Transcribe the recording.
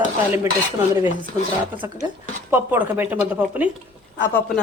తాలింపు పెట్టేసుకుని అందరూ వేసేసుకున్న తర్వాత చక్కగా పప్పు ఉడకబెట్టి ముద్దపప్పుని ఆ పప్పుని.